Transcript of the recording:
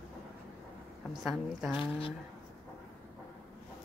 감사합니다.